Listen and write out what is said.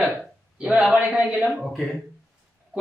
এবার আবার এখানে গেলাম। ওকে।